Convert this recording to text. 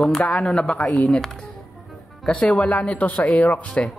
Kung gaano na ba kainit. Kasi wala nito sa Aerox eh.